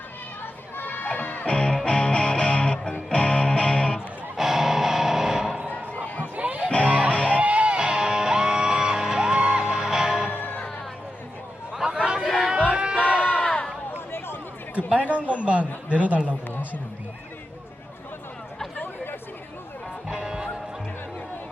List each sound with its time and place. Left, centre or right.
0.8 s crowd: left
1.2 s music: left
1.5 s music: left
3.9 s music: centre
5.5 s a sound: right
6.3 s music: right
6.7 s music: left
7.3 s music: right; by 10.2 s centre
11.9 s chatter: right
12.7 s a sound: right
13.4 s run: left
14.8 s a sound: right
20.1 s music: centre